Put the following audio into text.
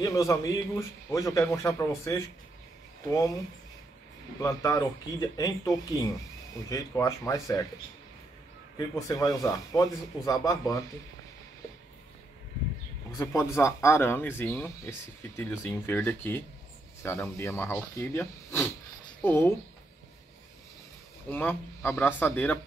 Dia, meus amigos, hoje eu quero mostrar para vocês como plantar orquídea em toquinho, o jeito que eu acho mais certo. O que você vai usar? Pode usar barbante, você pode usar aramezinho, esse fitilhozinho verde aqui, esse arame de amarrar orquídea, ou uma abraçadeira.